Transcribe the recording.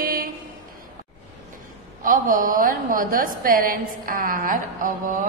Our mother's parents are our.